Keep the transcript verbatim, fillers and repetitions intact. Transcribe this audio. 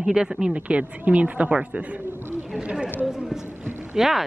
He doesn't mean the kids, he means the horses. Yeah.